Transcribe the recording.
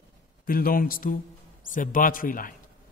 belongs to the battery life.